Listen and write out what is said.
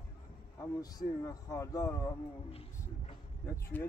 همون سیم خاردار و همون یه چویه.